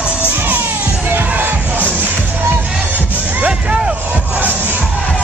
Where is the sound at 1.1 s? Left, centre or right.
Right.